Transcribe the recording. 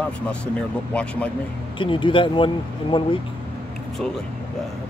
Thompson not sitting there watching like me. Can you do that in one week? Absolutely. Yeah.